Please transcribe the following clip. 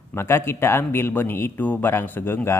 Maka kita ambil benih itu barang segenggam.